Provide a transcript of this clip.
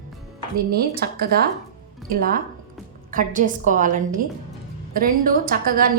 దీన్ని చక్కగా ఇలా కట్ చేసుకోవాలండి. రెండు చక్కగా.